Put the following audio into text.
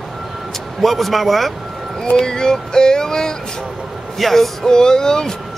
What was my what? Were your parents Yes. supportive?